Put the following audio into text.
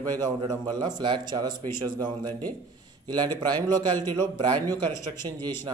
బైగా ఉండడం వల్ల ఫ్లాట్ చాలా స్పేషియస్గా ఉందండి. ఇలాంటి ప్రైమ్ లొకాలిటీలో brand new construction చేసిన.